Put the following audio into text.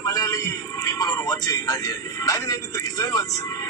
Malayali people are watching. 1983 Israel versus.